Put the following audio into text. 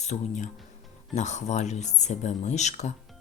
Нахвалює себе мишка.